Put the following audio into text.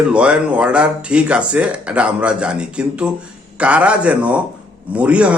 Law and order ঠিক আছে, এটা আমরা জানি, কিন্তু কারা যেন মরিয়া।